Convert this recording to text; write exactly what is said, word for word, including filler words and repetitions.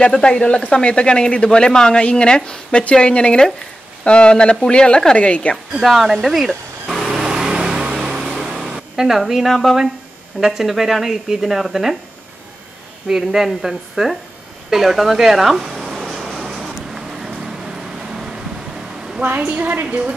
ഇല്ലാത്ത തൈരുള്ള സമയത്തൊക്കെ ആണെങ്കിൽ ഇതുപോലെ മാങ്ങ ഇങ്ങനെ വെച്ച് കഴിഞ്ഞിട്ടുണ്ടെങ്കിൽ നല്ല പുളിയുള്ള കറി കഴിക്കാം. ഇതാണ് എന്റെ വീട്. കണ്ടോ, വീണാഭവൻ. എന്റെ അച്ഛന്റെ പേരാണ് ഇ പി ജനാർദ്ദനൻ. വീടിന്റെ എൻട്രൻസ്. ഇതിലോട്ടൊന്ന് കയറാം. Why do you have to do